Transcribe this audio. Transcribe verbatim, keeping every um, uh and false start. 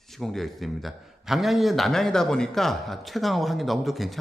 시공되어 있습니다. 방향이 남향이다 보니까 채광하고 환기 너무도 괜찮.